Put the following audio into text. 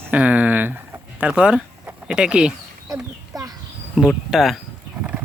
হ্যাঁ, তারপর এটা কি? ভুট্টা। ভুট্টা।